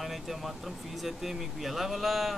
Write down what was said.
అయితే మాత్రం ఫీజు అయితే మీకు ఎలాగోలా.